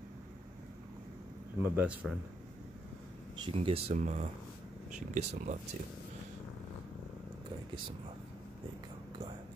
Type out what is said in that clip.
She's my best friend. She can get some love too. Go ahead, get some love. There you go. Go ahead.